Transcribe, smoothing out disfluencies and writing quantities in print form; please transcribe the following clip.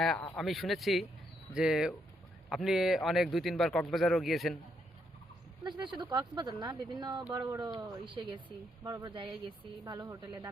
আমি শুনেছি যে আপনি অনেক 2-3 বার কক্সবাজারও গিয়েছেন। না, সেটা শুধু কক্সবাজার না, বিভিন্ন বড় বড় ইসে গেছি, বড় বড় জায়গায় গেছি, ভালো হোটেলে।